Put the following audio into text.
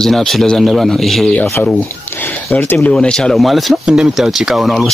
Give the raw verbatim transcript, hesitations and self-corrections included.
ዝናብ ስለዘነበ ነው ይሄ አፈሩ እርጥብ ሊሆን የቻለው ማለት ነው። እንደምታዩት ጭቃ ሆኗል።